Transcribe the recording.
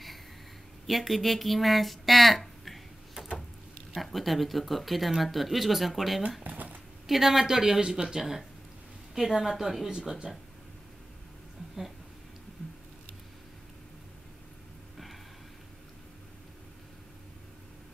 よくできました。あ、これ食べとこう。毛玉取り。藤子さん、これは毛玉取りよ、藤子ちゃん。はい。毛玉取り、藤子ちゃん。はい。